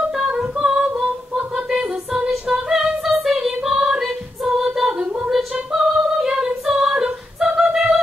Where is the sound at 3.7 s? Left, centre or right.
Centre.